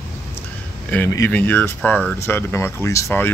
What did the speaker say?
And even years prior, this had to have been like at least 5